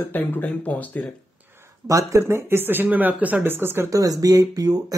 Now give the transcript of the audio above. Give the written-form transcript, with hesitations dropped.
Time to time पहुंचती रहे। बात करते हैं इस सेशन में मैं आपके साथ डिस्कस करता हूँ SBI PO,